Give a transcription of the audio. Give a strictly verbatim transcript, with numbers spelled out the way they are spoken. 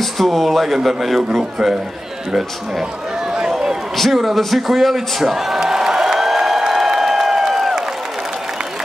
Legendarne U grupe i večne Živorada Žiku Jelića.